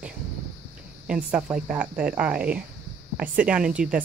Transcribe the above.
And stuff like that, that I sit down and do this.